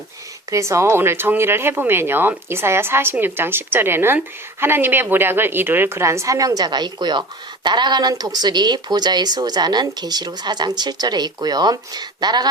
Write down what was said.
그래서 오늘 정리를 해보면요. 이사야 46장 10절에는 하나님의 모략을 이룰 그러한 사명자가 있고요. 날아가는 독수리 보좌의 수호자는 계시록 4장 7절에 있고요. 날아가는